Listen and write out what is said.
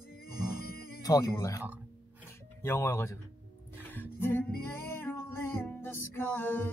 정확히 몰라요. 아, 그래? 영어여가지고. The needle in the sky.